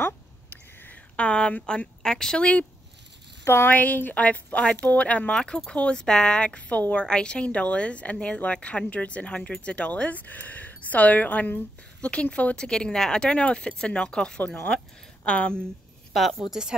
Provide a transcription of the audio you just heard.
I'm actually buying, I bought a Michael Kors bag for $18, and they're like hundreds and hundreds of dollars. So I'm looking forward to getting that. I don't know if it's a knockoff or not, but we'll just have